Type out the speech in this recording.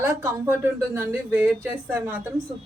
చాలా కంఫర్ట్ ఉంటుందండి. వేర్ చేస్తే మాత్రం.